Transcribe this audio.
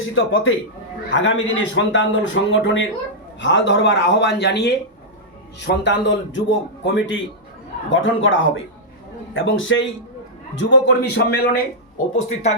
পথে আগামী দিনে সন্তান দল সংগঠনের হাল ধরবার আহ্বান জানিয়ে সন্তান দল যুব কমিটি গঠন করা হবে এবং সেই যুবকর্মী সম্মেলনে উপস্থিত থাকবে।